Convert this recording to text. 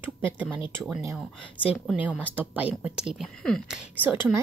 Took back the money to Oneo, saying Oneo must stop buying Othibe. So tonight.